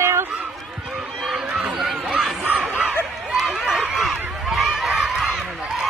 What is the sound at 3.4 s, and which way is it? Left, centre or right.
Run, centre.